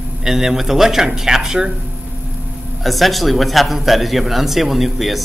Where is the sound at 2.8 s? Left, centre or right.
Centre.